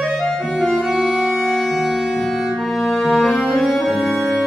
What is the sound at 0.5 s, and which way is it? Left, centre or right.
Organ, centre.